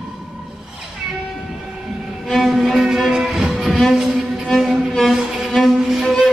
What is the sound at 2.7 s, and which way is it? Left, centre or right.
Music, centre.